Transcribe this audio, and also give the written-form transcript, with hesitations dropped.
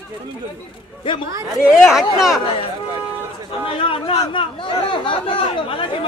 अरे हट ना।